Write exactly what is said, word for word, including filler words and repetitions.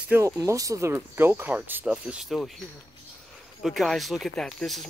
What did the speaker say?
Still, most of the go-kart stuff is still here. But guys, look at that. This is